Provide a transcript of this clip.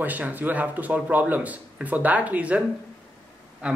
Questions, you will have to solve problems, and for that reason I'm